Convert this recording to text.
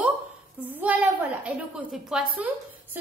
Voilà, voilà. Et le côté poisson, ce